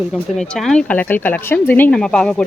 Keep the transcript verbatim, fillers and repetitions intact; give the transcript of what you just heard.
Welcome to my channel Kalakkal Collections. இன்றைக்கி நம்ம பார்க்கக்கூடிய